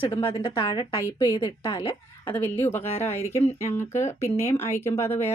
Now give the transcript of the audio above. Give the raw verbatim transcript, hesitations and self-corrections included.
ഇടുമ്പോൾ അതിന്റെ താഴെ ടൈപ്പ് ചെയ്തിട്ടാൽ അത് വലിയ ഉപകാരമായിരിക്കും ഞങ്ങൾക്ക്. പിന്നെയും അയക്കുമ്പോൾ അത് വേറെ.